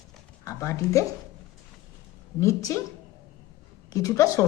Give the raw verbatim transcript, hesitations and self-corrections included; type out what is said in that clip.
আর বাটিতে নিচ্ছি কিছুটা সর্ষে।